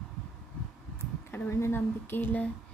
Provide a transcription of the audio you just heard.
கடவுள்னு நம்பிக்கை இல்லை.